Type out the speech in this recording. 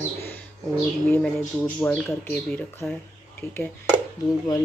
और ये मैंने दूध बॉयल करके भी रखा है, ठीक है। दूध बॉयल।